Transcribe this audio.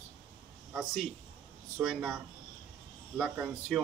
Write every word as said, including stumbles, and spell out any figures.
Así suena la canción.